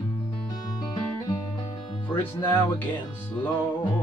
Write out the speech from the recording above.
For it's now against the law.